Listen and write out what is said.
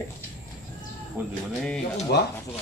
Pun gimana? Ya, Mbah.